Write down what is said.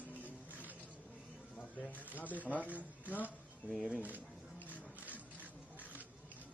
அண்ணா, இருங்க.